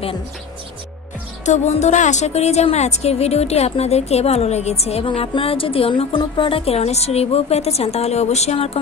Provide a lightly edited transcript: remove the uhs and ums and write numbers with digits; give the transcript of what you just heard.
তো বন্ধুরা, আশা করি যে আমার আজকের ভিডিওটি আপনাদেরকে ভালো লেগেছে এবং আপনারা যদি অন্য কোনো প্রোডাক্টের অনেস্ট রিভিউ পেতে চান তাহলে অবশ্যই আমার